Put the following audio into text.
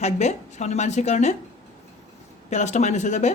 থাকবে, সামনে মাইনাসের কারণে প্লাসটা মাইনাস হয়ে যাবে।